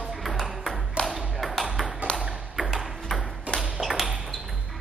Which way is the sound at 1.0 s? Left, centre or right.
Left.